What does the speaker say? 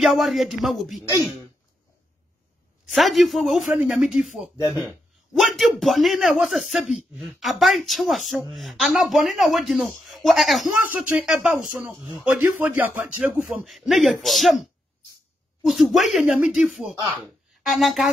Awareɛ di ma wɔ bi. Saa diifoɔ wɔ wofrɛ no Nyame diifoɔ. Wɔdi bɔne na ɛwɔ sɛ sɛbi aban kye wa so anaa bɔne na wɔdi no ɛho asotwe ɛba wo so no, odiifoɔ di akwankyerɛ gu fam na yɛtwam. Wosi wei yɛ Nyame diifoɔ. Ananka.